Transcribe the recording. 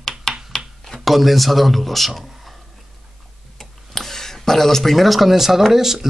Condensador dudoso. Para los primeros condensadores,